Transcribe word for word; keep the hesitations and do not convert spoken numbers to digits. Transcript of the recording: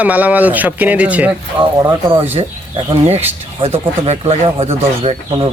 মালামাল সব কিনে দিচ্ছে। অর্ডার করা হয়েছে। এখন নেক্সট হয়তো কত ব্যাগ লাগে, হয়তো দশ ব্যাগ, পনেরো।